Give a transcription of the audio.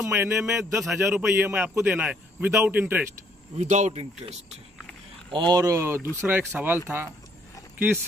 महीने में 10,000 रुपये EMI आपको देना है, without interest. Without interest. और दूसरा एक सवाल था कि।